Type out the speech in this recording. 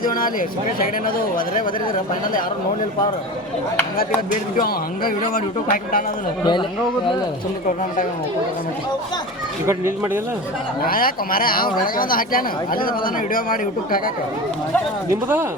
ಅಲ್ಲಿ ಸುರೇಶ್ ಹೆಗಡೆ ಅನ್ನೋದು ಒದ್ರೆ ಒದರಿದ್ರ ಫೈನಲ್ ಯಾರು ನೋಡ್ಲಿಲ್ಲ ಅವ್ರು. ಹಂಗ ಇವತ್ತು ಬೀಟ್ ಬಿಟ್ಟು ಅವ ಹಂಗ ವಿಡಿಯೋ ಮಾಡಿ ಯೂಟ್ಯೂಬ್ ಹಾಕಿಬಿಟ್ಟಾನ ಅದನ್ನ. ಸುಮ್ಮನೆ ಟೂರ್ನಮೆಂಟ್. ಈ ಕಡೆ ನಿಲ್ ಮಾಡಿದಿಲ್ಲ. ನಾ ಯಾಕೆ ಮಾರ, ಅವ ಬೆಳಗಾವ್ದ ಹಾಕ್ಯಾನ, ಅಲ್ಲಿಂದ ಬಂದಾನ ವಿಡಿಯೋ ಮಾಡಿ ಯೂಟ್ಯೂಬ್ ಹಾಕಾಕ. ನಿಮ್ಮದ.